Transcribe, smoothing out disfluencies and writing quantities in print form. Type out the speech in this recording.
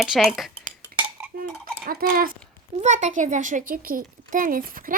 A teraz dwa takie zeszyciki. Ten jest w